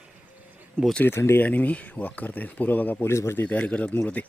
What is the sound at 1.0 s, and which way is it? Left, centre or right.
Speech, left.